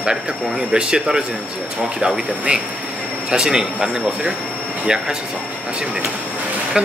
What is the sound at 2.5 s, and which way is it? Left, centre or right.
Speech, right.